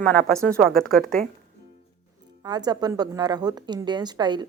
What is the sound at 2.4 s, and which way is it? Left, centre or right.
Speech, centre.